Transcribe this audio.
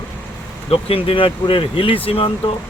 দক্ষিণ দিনাজপুরের হিলি সীমান্ত।